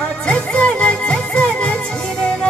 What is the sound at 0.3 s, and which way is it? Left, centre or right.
Music, centre.